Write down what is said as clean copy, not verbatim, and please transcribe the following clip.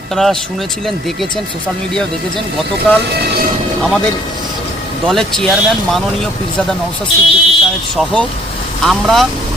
আপনারা শুনেছিলেন, দেখেছেন, সোশ্যাল মিডিয়াও দেখেছেন, গতকাল আমাদের দলের চেয়ারম্যান মাননীয় পীরজাদা নওশাদ সিদ্দিকী সাহেব সহ আমরা